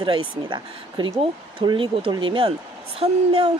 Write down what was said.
들어 있습니다. 그리고 돌리고 돌리면 선명.